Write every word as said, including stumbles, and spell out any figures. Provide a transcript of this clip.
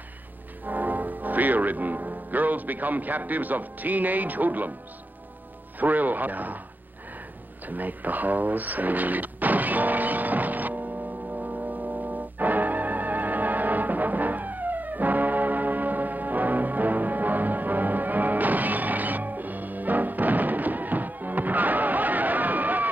Fear-ridden, girls become captives of teenage hoodlums. Thrill. To make the whole scene.